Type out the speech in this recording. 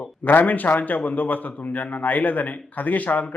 ग्रामीण शाळांच्या बंदोबस्तातून ज्यांना नाईलाजाने खाजगी शाळांकडे.